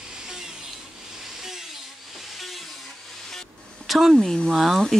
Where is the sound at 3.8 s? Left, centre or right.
Centre.